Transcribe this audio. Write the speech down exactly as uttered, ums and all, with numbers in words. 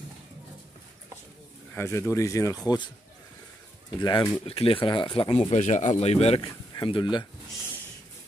حاجة d'origine الخوت. هاد العام الكليخ راه خلق المفاجأة، الله يبارك، الحمد لله.